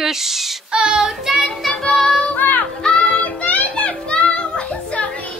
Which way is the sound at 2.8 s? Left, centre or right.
Left.